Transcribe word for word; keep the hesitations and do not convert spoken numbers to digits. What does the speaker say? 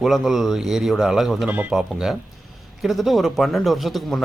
கூழாங்கல் ஏரியோட அழகை வந்து நம்ம பார்ப்போங்க. கிட்டத்தட்ட ஒரு பன்னெண்டு வருஷத்துக்கு முன்னாடி.